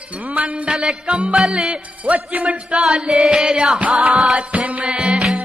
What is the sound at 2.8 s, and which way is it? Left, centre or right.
Music, right.